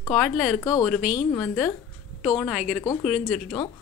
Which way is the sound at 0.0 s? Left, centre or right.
Centre.